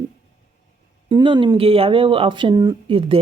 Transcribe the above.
ಇನ್ನು ನಿಮಗೆ ಯಾವ್ಯಾವ ಆಪ್ಷನ್ ಇದೆ.